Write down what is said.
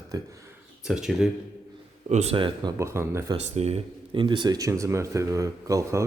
Çəkilib, öz həyətinə baxan nəfəsli. İndi isə ikinci mərtəbəyə qalxaq.